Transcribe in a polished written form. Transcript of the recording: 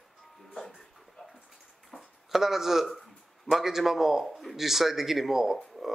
よろしいでしょうか。必ず馬毛島も実際的にも。